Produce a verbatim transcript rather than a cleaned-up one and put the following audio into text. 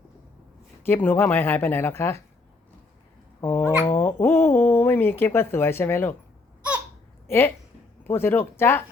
กิฟหนูผ้าไหมหายไปไหนแล้วคะ โอ้โอ้ไม่มีกิฟก็สวยใช่ไหมลูก เอ๊ะ พูดสิลูกจ๊ะ